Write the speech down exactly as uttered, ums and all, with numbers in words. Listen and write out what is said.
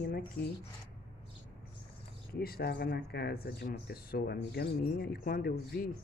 Aqui, que estava na casa de uma pessoa amiga minha, e quando eu vi,